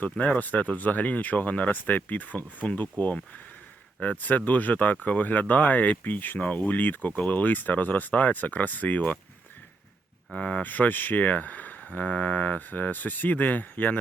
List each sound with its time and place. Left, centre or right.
0.3 s speech: left
4.0 s speech: left
6.4 s speech: left
10.3 s speech: left
10.6 s speech: left